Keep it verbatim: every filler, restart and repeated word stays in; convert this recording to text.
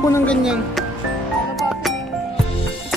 Po ng ganyan.